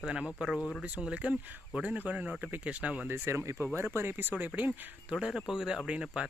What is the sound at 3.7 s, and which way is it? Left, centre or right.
Speech, right.